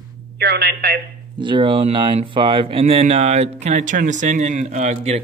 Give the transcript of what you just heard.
095. 095. And then can I turn this in and get a